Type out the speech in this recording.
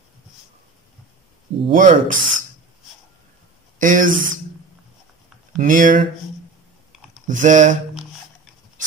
Works is near the.